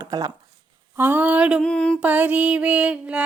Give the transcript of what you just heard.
பார்க்கலாம். ஆடும் பரிவேல்.